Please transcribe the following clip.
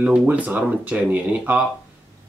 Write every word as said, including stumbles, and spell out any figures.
الأول صغر من الثاني، يعني A.